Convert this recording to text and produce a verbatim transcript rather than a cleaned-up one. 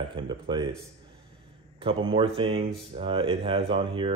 Into place. A couple more things uh, it has on here.